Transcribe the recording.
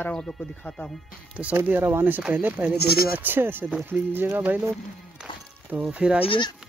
रहा हूँ, आप लोग को दिखाता हूँ। तो सऊदी अरब आने से पहले पहले वीडियो अच्छे से देख लीजिएगा भाई लोग, तो फिर आइए।